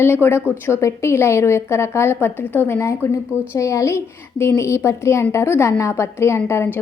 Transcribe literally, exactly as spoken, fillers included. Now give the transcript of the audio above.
కూడా కూర్చోపెట్టి ఇలా ఇరవై ఒక్క రకాల పత్రితో వినాయకుడిని పూజ చేయాలి. దీన్ని ఈ పత్రి అంటారు, దాన్ని ఆ పత్రి అంటారని చెప్పి.